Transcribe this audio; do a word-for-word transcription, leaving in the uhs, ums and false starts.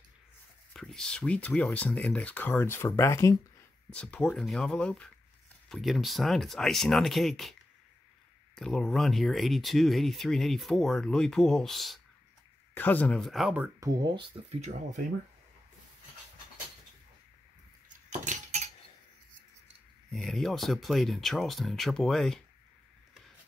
Pretty sweet. We always send the index cards for backing and support in the envelope. If we get them signed, it's icing on the cake. Got a little run here, eighty-two, eighty-three, and eighty-four. Luis Pujols, cousin of Albert Pujols, the future Hall of Famer. And he also played in Charleston in triple A.